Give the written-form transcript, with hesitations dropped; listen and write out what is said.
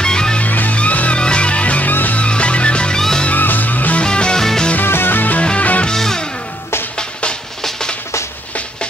(no speech)